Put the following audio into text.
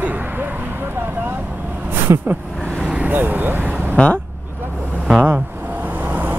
हाँ हाँ।